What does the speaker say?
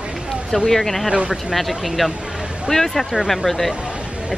So we are gonna head over to Magic Kingdom. We always have to remember that.